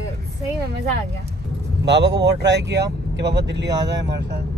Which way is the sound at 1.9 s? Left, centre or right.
Right.